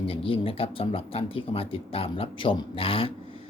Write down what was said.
อย่างยิ่งนะครับสำหรับท่านที่เข้ามาติดตามรับชมนะ